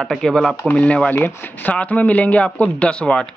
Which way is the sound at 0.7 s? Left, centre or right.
Left.